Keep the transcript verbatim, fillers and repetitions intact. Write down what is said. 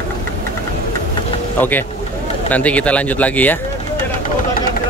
Oke, nanti kita lanjut lagi ya.